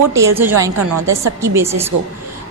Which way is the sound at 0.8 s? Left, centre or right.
Right.